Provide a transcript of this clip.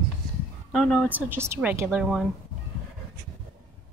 Oh no, it's just a regular one.